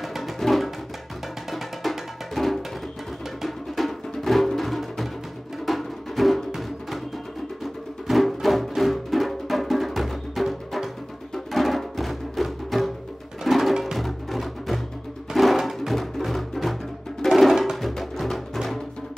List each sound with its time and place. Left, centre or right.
0.0 s music: centre